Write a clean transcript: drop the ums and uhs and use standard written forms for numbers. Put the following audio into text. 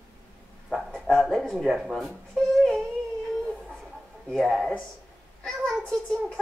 Right. Ladies and gentlemen. Please. Yes? I want it in.